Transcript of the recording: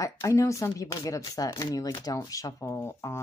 I know some people get upset when you like don't shuffle on.